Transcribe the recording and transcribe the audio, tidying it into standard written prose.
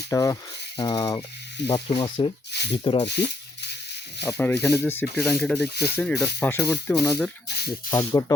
একটা বাথরুম আছে ভিতরে আর কি। আপনার এখানে যে সেফটি ট্যাঙ্কিটা দেখতেছেন, এটার পার্শ্ববর্তী ওনাদের পাকঘরটা।